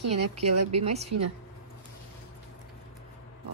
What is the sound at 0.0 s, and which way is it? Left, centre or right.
Speech, right.